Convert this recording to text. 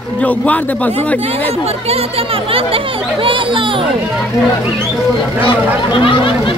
Yo guarde, pasó un accidente. ¿Por qué no te amarraste el pelo?